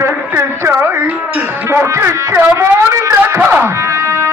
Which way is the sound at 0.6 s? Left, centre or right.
Right.